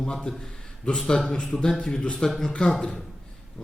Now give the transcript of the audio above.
Мати достатньо студентів і достатньо кадрів.